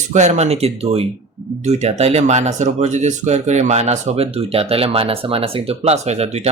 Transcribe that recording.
Square মানে কি দুই, দুইটা। তাইলে মাইনাসের উপর যদি স্কোয়ার করি মাইনাস হবে দুইটা, তাইলে মাইনাসে মাইনাসে কিন্তু প্লাস হয়ে যায়, দুইটা।